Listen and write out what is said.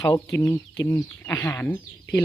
เขากินอาหารที่